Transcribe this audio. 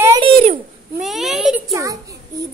മേടിച്ചാൽ.